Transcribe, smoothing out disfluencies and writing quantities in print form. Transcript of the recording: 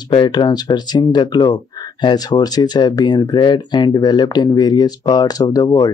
By traversing the globe, as horses have been bred and developed in various parts of the world.